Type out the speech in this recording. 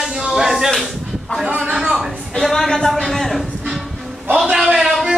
No, no, no. Ellos van a cantar primero. Otra vez, la.